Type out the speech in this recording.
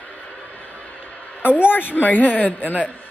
I washed my head and I.